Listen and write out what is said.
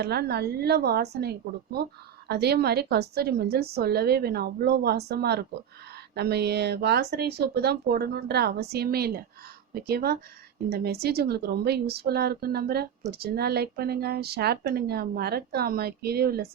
நல்ல வாசனை கொடுக்கும். அதே மாதிரி கஸ்தூரி மஞ்சள் சொல்லவே வேணாம், அவ்வளோ வாசமாக இருக்கும். நம்ம வாசனை சோப்பு தான் போடணுன்ற அவசியமே இல்லை. ஓகேவா? இந்த மெசேஜ் உங்களுக்கு ரொம்ப யூஸ்ஃபுல்லாக இருக்குன்னு நம்புகிறேன். பிடிச்சிருந்தா லைக் பண்ணுங்கள், ஷேர் பண்ணுங்கள், மறக்காமல் கீழே உள்ள.